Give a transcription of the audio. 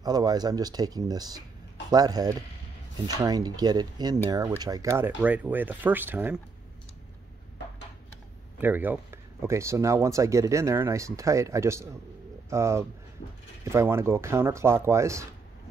Otherwise, I'm just taking this flathead and trying to get it in there, which I got it right away the first time. There we go. Okay, so now once I get it in there nice and tight, I just, if I want to go counterclockwise,